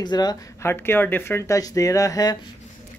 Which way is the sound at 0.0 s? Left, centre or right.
Left.